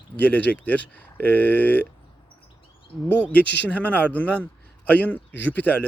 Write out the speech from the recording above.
gelecektir. Bu geçişin hemen ardından Ay'ın Jüpiter'le